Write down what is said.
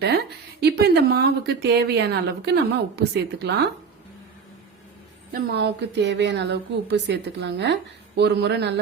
இப்போ இந்த மாவுக்கு தேவையான அளவுக்கு நம்ம உப்பு சேர்த்துக்கலாம். இந்த மாவுக்கு தேவையான அளவுக்கு உப்பு சேர்த்துக்கலாங்க. ஒரு முறை நல்லா